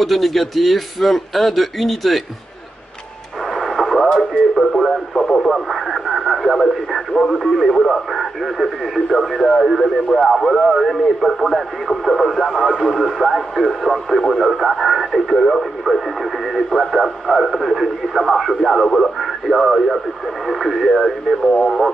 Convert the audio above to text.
De négatif, 1 de unité. Ok, pas de problème, 100%. Affirmatif. Je m'en doutais, mais voilà, je ne sais plus, j'ai perdu la mémoire. Voilà, mais pas de problème, comme ça passe bien, la radio de 5, Santiago 9, hein, et que l'heure tu me passais, tu faisais des pointes, hein. Ah, je te dis, ça marche bien, alors voilà. Il y a plus de 5 minutes que j'ai allumé mon